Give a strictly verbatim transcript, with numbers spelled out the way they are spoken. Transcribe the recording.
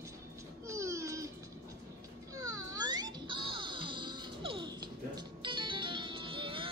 Hmm. Tidak.